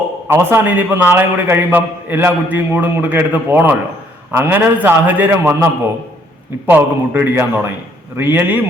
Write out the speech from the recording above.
അവസാനം ഇനിയിപ്പോൾ നാളെയും കൂടി കഴിയുമ്പം എല്ലാ കുറ്റിയും കൂടും കുടുക്ക എടുത്ത് പോകണമല്ലോ. അങ്ങനെ ഒരു സാഹചര്യം വന്നപ്പോൾ ഇപ്പോൾ അവൾക്ക് മുട്ടിടിക്കാൻ തുടങ്ങി. റിയലി.